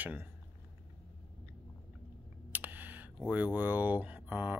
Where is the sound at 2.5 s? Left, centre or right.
Right.